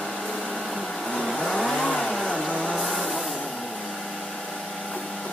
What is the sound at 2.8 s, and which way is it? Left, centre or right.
Vehicle, centre.